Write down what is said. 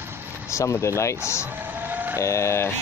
Some of the lights.